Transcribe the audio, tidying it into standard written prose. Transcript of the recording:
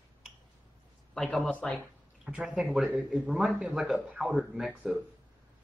Like almost like I'm trying to think of what it reminds me of, like a powdered mix of.